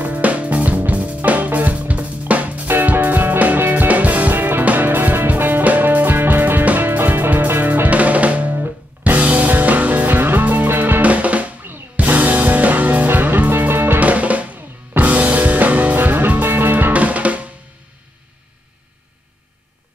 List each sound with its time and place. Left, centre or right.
0.0 s music: right
13.9 s drum: right
15.0 s music: right
16.9 s drum: right